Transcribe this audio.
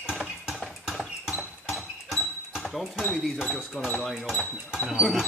Don't tell me these are just going to line up now. No.